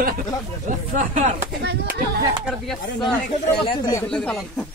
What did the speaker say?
Sir क्या कर दिया सर?